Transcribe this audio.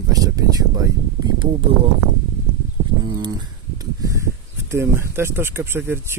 25 chyba i pół było. W tym też troszkę przewierciłem.